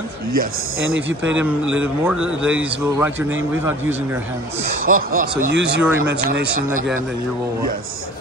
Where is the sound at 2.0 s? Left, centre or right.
Centre.